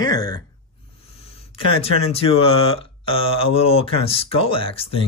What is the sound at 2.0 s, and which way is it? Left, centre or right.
Speech, left.